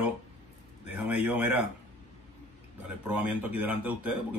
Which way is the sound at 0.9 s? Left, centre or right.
Centre.